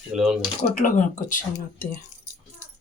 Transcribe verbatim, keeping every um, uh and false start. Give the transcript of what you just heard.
ఇలా ఉన్నాయి. కొట్లో కొనుక్కొచ్చాను అత్తయ్య.